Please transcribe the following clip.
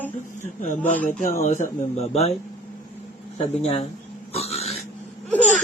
Ah, bakit nga kausap mo yung babay? Sabi niya,